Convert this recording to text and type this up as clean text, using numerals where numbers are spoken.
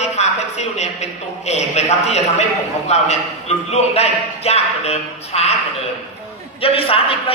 คาเพกซิลเนี่ยเป็นตัวเอกเลยครับที่จะทำให้ผมของเราเนี่ยหลุดร่วงได้ยากกว่าเดิมช้ากว่าเดิม ยังมีสารอีก